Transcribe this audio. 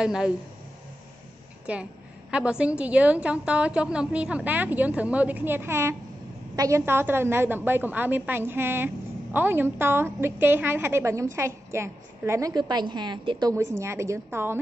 នៅចា។ ហើយបើសិនជាយើងចង់តចុះក្នុងភ្លីធម្មតា គឺយើងត្រូវមើលដូចគ្នាថាតើយើងតត្រូវនៅ ដើម្បីកុំឲ្យមានបញ្ហា អូខ្ញុំតដូចគេហើយ ហេតុអីបើខ្ញុំឆេះចា។ កន្លែងហ្នឹងគឺបញ្ហាទាក់ទងមួយសញ្ញាដែលយើងត។